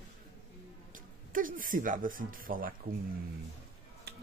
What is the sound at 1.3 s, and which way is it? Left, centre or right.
Speech, right.